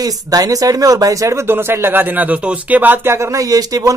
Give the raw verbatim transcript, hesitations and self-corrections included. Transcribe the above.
इस दाहिने साइड में और बाएं साइड में दोनों साइड लगा देना दोस्तों। उसके बाद क्या करना है, ये स्टेप ऑन।